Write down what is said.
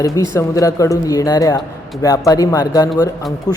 अरबी समुद्राकडून येणाऱ्या व्यापारी मार्गांवर अंकुश.